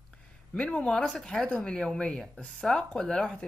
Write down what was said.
من ممارسة حياتهم اليومية، الساق ولا لوحة.